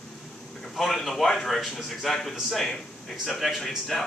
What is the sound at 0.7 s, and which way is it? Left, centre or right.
A man's voice, centre.